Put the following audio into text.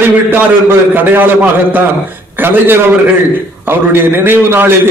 விட்டார் என்பதற்கு அடையாளமாகத்தான் கலைஞர் அவர்கள் அவருடைய நினைவு நாளில்.